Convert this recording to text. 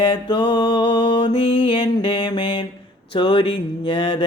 തോന്നി എന്റെ മേൽ ചൊരിഞ്ഞത്.